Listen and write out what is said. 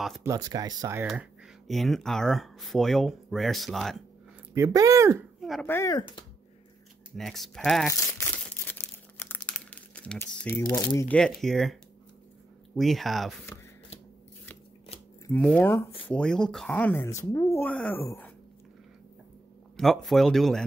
Bloodsky Sire in our foil rare slot. Be a bear! We got a bear! Next pack. Let's see what we get here. We have more foil commons. Whoa! Oh, foil dual land.